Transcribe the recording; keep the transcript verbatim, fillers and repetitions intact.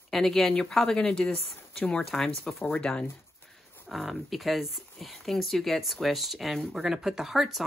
And again, you're probably gonna do this two more times before we're done, um, because things do get squished, and we're gonna put the hearts on.